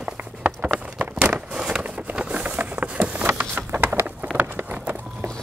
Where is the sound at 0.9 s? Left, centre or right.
Right.